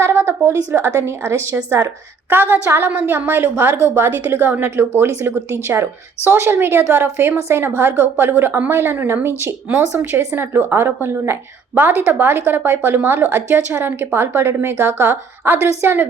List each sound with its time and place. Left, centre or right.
0.0 s a woman's voice: right
2.3 s speech: right